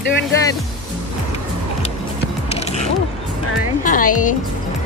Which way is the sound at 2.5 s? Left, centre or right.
Centre.